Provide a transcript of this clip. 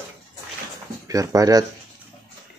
Biar padat.